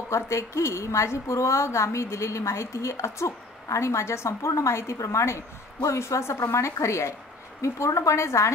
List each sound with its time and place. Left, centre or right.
0.1 s a woman's voice: left